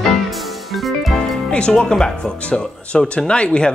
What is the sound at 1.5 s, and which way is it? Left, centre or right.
Speech, centre.